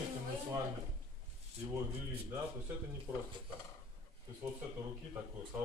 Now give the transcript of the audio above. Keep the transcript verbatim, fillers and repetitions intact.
Мы с вами его вели, да, то есть это не просто так. То есть вот с этой руки такой.